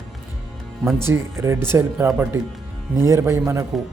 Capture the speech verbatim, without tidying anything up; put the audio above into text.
మంచి red soil property. Near by మనకు.